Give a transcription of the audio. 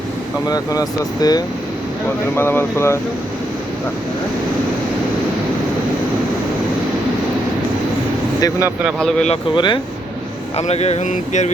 আমরা এখন আস্তে আস্তে আমাদের মালামাল খোলা। দেখুন আপনারা ভালো করে লক্ষ্য করে, আমরা এখন পিআরবি।